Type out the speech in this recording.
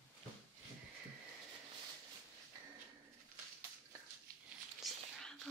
Do you have a